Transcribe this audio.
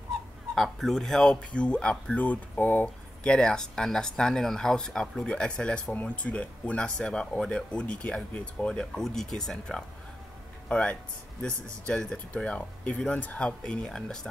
Upload, help you upload or get an understanding on how to upload your XLSForm onto the owner server or the ODK aggregate or the ODK Central. Alright, this is just the tutorial. If you don't have any understanding